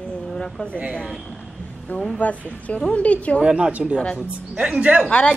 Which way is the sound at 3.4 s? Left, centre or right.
Centre.